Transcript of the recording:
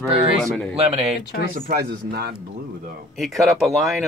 Lemonade. Lemonade. I'm surprised it's not blue, though. He cut up a line